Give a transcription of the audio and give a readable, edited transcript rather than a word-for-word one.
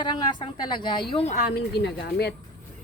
Arangasang talaga yung aming ginagamit.